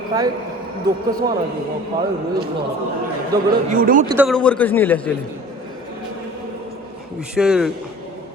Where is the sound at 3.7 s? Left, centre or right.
Right.